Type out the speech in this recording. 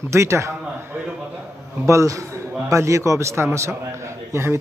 दुईटा बल बालिएको अवस्थामा छ। यहाँ हामी।